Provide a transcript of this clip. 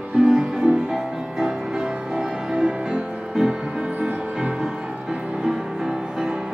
(no speech)